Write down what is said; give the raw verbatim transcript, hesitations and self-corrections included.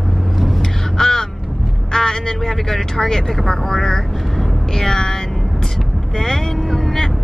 Um, uh, and then we have to go to Target, pick up our order, and then